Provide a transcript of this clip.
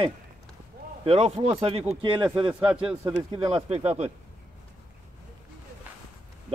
Te rog frumos să vii cu cheile să deschidem la spectatori.